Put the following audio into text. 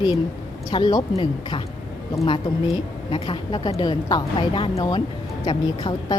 ดินชั้น-1ค่ะ ลงมาตรงนี้นะคะ แล้วก็เดินต่อไปด้านโน้นจะมีเคาน์เตอร์